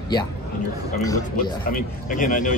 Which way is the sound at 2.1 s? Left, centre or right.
Left.